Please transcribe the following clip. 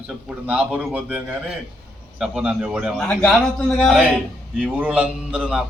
చెప్పుకుంటే నా పరువు పోద్దేం కానీ చెప్పను ఎవడేమో. నాకు గానొస్తుందిగా. అరే, ఈ ఊరోళ్ళందరూ నా.